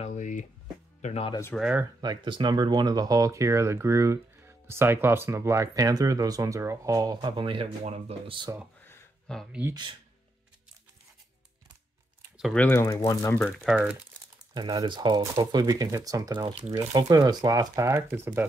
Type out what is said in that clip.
They're not as rare. Like this numbered one of the Hulk here, the Groot, the Cyclops, and the Black Panther. Those ones are all, I've only hit one of those, so each. So really only one numbered card, and that is Hulk. Hopefully we can hit something else real. Hopefully this last pack is the best.